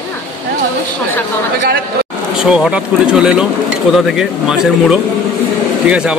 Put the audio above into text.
So হঠাৎ করে চলে এলো কোথা থেকে মাছের মুড়ো, ঠিক আছে।